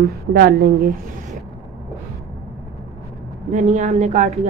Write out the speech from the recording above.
डाल लेंगे। धनिया हमने काट लिया।